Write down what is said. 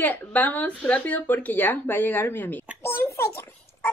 Vamos rápido porque ya va a llegar mi amigo. Pienso yo.